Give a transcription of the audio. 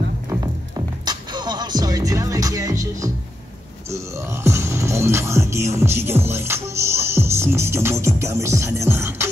Oh, I'm sorry. Did I make you anxious? 오묘하게 움직여 like 숨죽여 먹잇감을 사냥하.